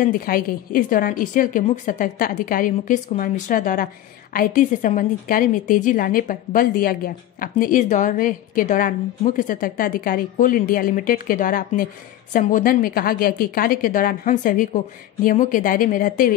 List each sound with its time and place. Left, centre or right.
0.0 s a woman's voice: left